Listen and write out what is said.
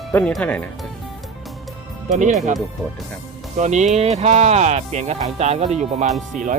ต้นนี้เท่าไหร่นะ ตัวนี้นะครับ ดูโขดนะครับ ตัวนี้ถ้าเปลี่ยนกระถางจานก็จะอยู่ประมาณ 400